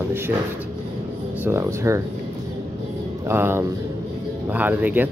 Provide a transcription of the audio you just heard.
On the shift. So that was her. How did they get